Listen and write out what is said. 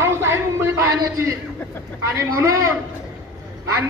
हौस आहे मुंबई पाहण्याची. आणि म्हणून.